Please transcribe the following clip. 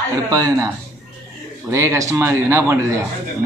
கடுப்பாகுதுண்ணா, ஒரே கஷ்டமாக இருக்குது. என்ன பண்ணுறது?